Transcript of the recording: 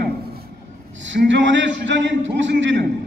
승정원의 수장인 도승지는